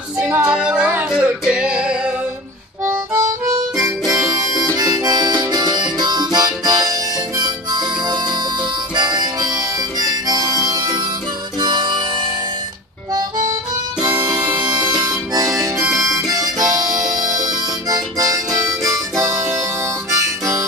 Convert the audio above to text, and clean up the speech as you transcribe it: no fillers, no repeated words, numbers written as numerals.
See my friends again.